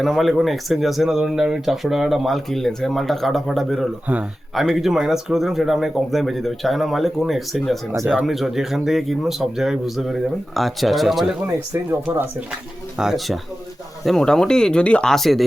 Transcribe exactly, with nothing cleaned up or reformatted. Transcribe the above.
China মালে কোনো exchange আসে না। ধরুন আপনি চারশো টাকাটা মাল কিনলেন, সেই মালটা কাটা ফাটা বেরোলো, হ্যাঁ। আমি কিছু মাইনাস করে দিলাম, সেটা আপনাকে কম দামে বেঁচে দেবে। চায়না মালে কোনো এক্সচেঞ্জ আসে না। সে আপনি য- যেখান থেকে কিনবেন সব জায়গায় বুঝতে পেরে যাবেন। চায়না আচ্ছা আচ্ছা আচ্ছা মালে কোনো এক্সচেঞ্জ অফার আসে না। আচ্ছা, এ মোটামুটি যদি আসে।